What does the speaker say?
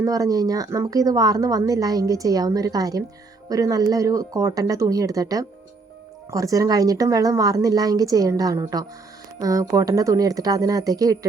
എന്ന് പറഞ്ഞു കഴിഞ്ഞാൽ നമുക്കിത് വാർന്ന് വന്നില്ല എങ്കിൽ ചെയ്യാവുന്നൊരു കാര്യം, ഒരു നല്ലൊരു കോട്ടന്റെ തുണി എടുത്തിട്ട് കുറച്ച് നേരം കഴിഞ്ഞിട്ടും വെള്ളം വാർന്നില്ല എങ്കിൽ ചെയ്യേണ്ടതാണ് കേട്ടോ. കോട്ടന്റെ തുണി എടുത്തിട്ട് അതിനകത്തേക്ക് ഇട്ടിട്ട്.